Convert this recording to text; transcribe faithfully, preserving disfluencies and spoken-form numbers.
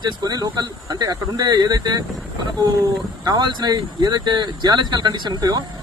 చేసుకొని లోకల్ అంటే అక్కడ ఉండే ఏదైతే మనకు కావాల్సిన ఏదైతే జియాలజికల్ కండిషన్ ఉంటాయో.